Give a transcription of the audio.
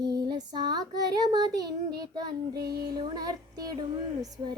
നീലസാഗരമതെന്റെ തന്ത്രിയിലുണർത്തിടുന്നു.